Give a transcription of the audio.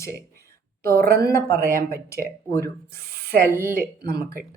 തുറന്ന് പറയാൻ പറ്റിയ ഒരു സെല്ല് നമുക്കുണ്ട്.